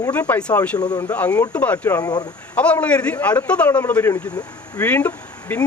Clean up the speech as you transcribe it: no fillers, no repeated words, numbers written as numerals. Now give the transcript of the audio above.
കൂടുതൽ പൈസ ആവശ്യമുള്ളതുകൊണ്ട് അങ്ങോട്ട് മാറ്റുകയാണെന്ന് പറഞ്ഞു. അപ്പോൾ നമ്മൾ കരുതി അടുത്ത തവണ നമ്മൾ പരിഗണിക്കുന്നു വീണ്ടും. പിന്നെ.